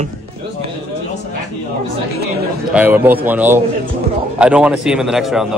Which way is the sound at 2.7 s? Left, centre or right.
Centre.